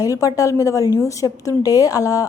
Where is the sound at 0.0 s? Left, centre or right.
Centre.